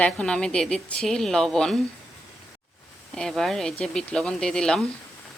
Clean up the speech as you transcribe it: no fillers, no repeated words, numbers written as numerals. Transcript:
এখন আমি দিয়ে দিচ্ছি লবণ। এবার এই যে বিট লবণ দিয়ে দিলাম।